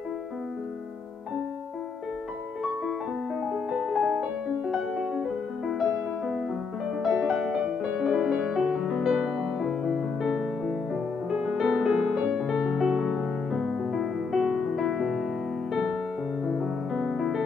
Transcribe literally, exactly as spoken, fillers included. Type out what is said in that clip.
(no speech)